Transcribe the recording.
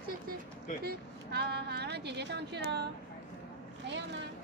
吃吃吃，好好好，那姐姐上去喽。还要吗？